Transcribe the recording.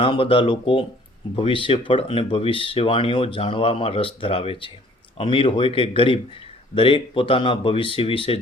ઘણા બધા લોકો ભવિષ્યફળ અને ભવિષ્યવાણીઓ જાણવામાં રસ ધરાવે છે. અમીર હોય કે ગરીબ, દરેક પોતાના ભવિષ્ય વિશે.